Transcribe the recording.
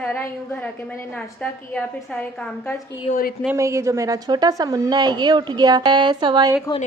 घर आई हूँ, घर आके मैंने नाश्ता किया, फिर सारे कामकाज किए और इतने में ये जो मेरा छोटा सा मुन्ना है ये उठ गया है। 1:15 होने।